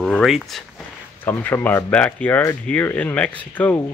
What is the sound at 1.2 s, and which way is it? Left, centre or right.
Speech, left.